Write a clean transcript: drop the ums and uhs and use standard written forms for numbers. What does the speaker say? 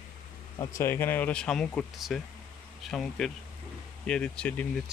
আচ্ছা, এখানে ওরা শামুক করতেছে, শামুকের ইয়ে দিচ্ছে, ডিম দিচ্ছে।